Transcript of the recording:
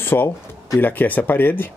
Sol, ele aquece a parede.